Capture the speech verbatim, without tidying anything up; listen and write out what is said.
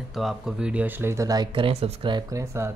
तो आपको वीडियो अच्छी लगी तो लाइक करें, सब्सक्राइब करें, साथ।